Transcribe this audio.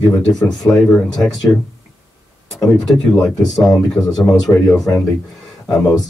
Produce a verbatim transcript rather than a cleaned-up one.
Give a different flavor and texture. And we particularly like this song because it's our most radio friendly and most.